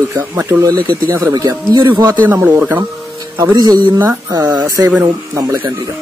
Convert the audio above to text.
മറ്റുള്ളവരിലേക്ക് എത്തിക്കാൻ ശ്രമിക്കുക. ഈ ഒരു വിഭാഗത്തെ നമ്മൾ ഓർക്കണം. അവർ ചെയ്യുന്ന സേവനവും നമ്മൾ കണ്ടിരിക്കണം.